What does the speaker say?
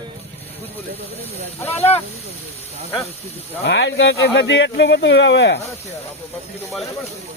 હા, નથી એટલું બધું હવે.